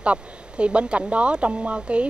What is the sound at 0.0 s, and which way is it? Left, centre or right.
Speech, right.